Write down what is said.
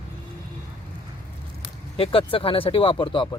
हे कच्चं खाण्यासाठी वापरतो आपण.